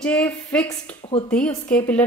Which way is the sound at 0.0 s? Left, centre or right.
Centre.